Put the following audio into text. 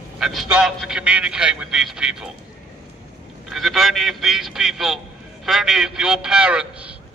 And start to communicate with these people. Because if only if these people, if only if your parents